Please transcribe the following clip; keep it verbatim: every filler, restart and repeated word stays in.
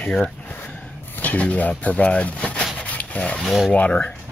Here to uh, provide uh, more water.